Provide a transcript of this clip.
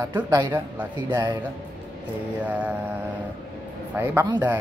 Trước đây đó là khi đề đó thì phải bấm đề.